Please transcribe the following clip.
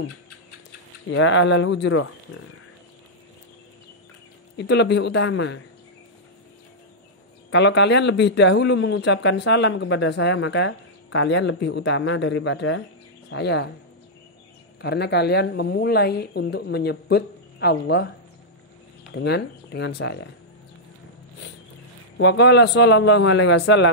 Ya ahlal hujrah. Nah, itu lebih utama. Kalau kalian lebih dahulu mengucapkan salam kepada saya, maka kalian lebih utama daripada saya. Karena kalian memulai untuk menyebut Allah dengan saya. Wa qala sallallahu alaihi wasallam.